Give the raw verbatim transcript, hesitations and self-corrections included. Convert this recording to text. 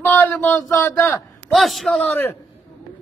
İsmail İmanzadə, başqaları.